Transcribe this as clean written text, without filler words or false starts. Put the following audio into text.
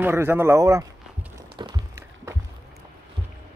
Estamos revisando la obra.